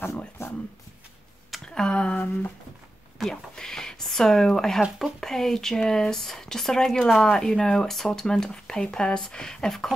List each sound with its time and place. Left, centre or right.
0.4 s a sound: left
1.5 s speech: centre
3.2 s speech: centre